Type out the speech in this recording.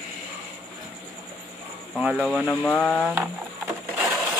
Pangalawa naman.